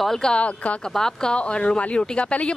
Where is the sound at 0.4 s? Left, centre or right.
Left.